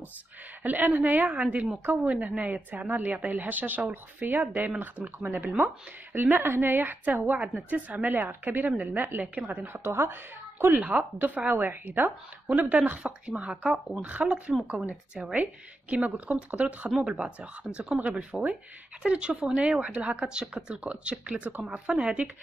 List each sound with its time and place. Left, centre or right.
0.6 s a woman's voice: right
9.8 s speech: right
10.8 s a woman's voice: right